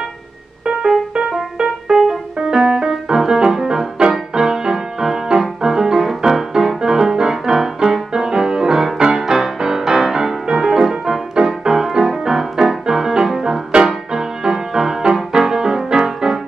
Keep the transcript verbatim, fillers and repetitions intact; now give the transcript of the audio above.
(no speech)